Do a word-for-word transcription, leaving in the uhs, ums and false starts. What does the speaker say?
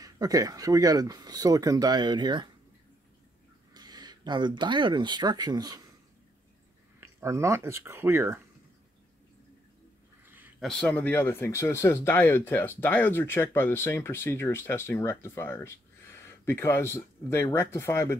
Okay, so we got a silicon diode here. Now the diode instructions are not as clear as some of the other things. So it says diode test. Diodes are checked by the same procedure as testing rectifiers because they rectify but